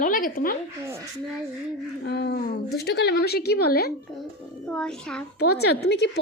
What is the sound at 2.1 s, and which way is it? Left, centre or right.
A woman's voice, left.